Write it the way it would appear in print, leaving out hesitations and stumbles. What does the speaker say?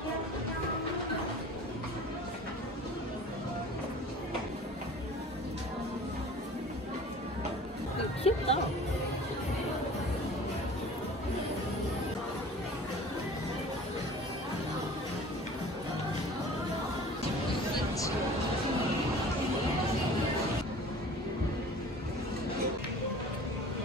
이거 귀엽다.